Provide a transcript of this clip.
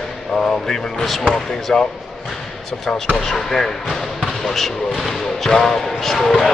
Leaving little small things out sometimes costs you a game, costs you a job, a story.